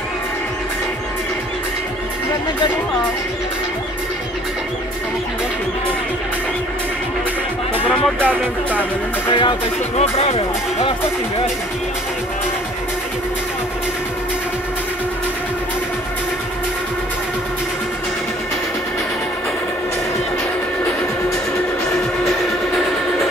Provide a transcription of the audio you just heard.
To promote ten stan. To já, tady jsou, no právě, no. Ale stačí, ne?